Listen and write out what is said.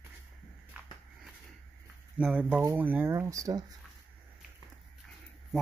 Another bow and arrow stuff.